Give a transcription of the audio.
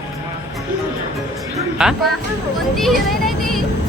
हा? कोणती हिरोईन आहे ती?